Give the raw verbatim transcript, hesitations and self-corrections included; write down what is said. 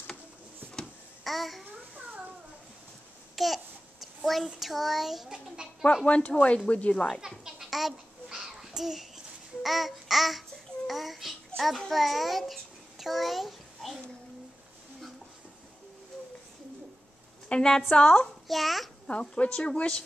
Uh, get one toy. What one toy would you like? A, a, a, a, a bird toy. And that's all? Yeah. Oh, what's your wish?